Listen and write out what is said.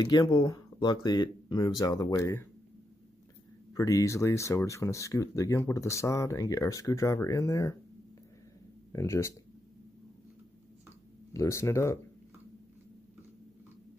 The gimbal, luckily it moves out of the way pretty easily, so we're just going to scoot the gimbal to the side and get our screwdriver in there and just loosen it up.